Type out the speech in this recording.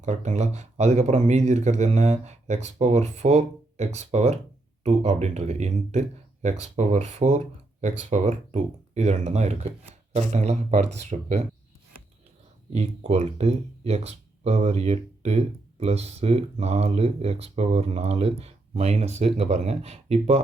கரெக்டுங்களா? அதுக்கப்புறம் மீதி இருக்கிறது என்ன? X power 4 x power 2 அப்படின்றது into x power 4 x power 2, இது ரெண்டும் தான் இருக்குது. கரெக்டுங்களா? இப்போ அடுத்த step equal to x power 8 plus 4 x power 4 minus, இங்கே பாருங்கள், இப்போ.